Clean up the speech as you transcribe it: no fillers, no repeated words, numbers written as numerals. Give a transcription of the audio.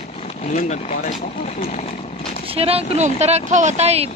Nung kan parai ko. Serang knom tarak thawa tai.